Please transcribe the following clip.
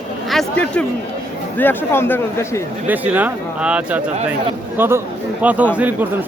আজকে একটু 200-100 কম দেখলাম, বেশি। বেশি না? আচ্ছা আচ্ছা, thank you. কত কত স্লিপ করছেন?